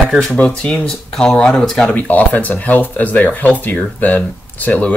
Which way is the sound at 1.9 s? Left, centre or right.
Left.